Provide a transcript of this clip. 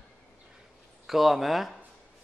Kame.